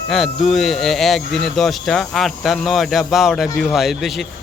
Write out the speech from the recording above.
হ্যাঁ, একদিনে 10টা, 8টা, 9টা, 12টা ভিউ হয়, এর বেশি।